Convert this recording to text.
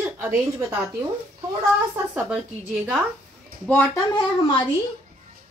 Range बताती हूँ, थोड़ा सा सब्र कीजिएगा। बॉटम है हमारी।